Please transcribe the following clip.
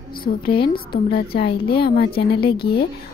so friends, তোমরা চাইলে আমার চ্যানেলে গিয়ে